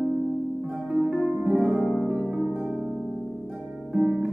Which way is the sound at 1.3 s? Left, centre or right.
Right.